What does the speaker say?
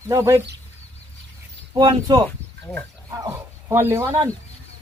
લો ભાઈ, 500. હોલ લેવાના ને.